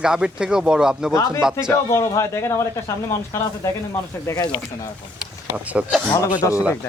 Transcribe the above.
গাভীর থেকেও বড়, আপনি বলছেন বাচ্চা। গাভীর থেকেও বড় ভাই, দেখেন আমার একটা সামনে মানুষ খাড়া আছে, দেখেন মানুষের দেখাই যাচ্ছে না এখন। আচ্ছা আচ্ছা, ভালো করে দর্শক।